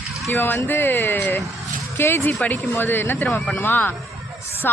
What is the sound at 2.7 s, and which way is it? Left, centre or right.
Speech, left.